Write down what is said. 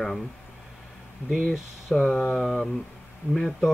This method.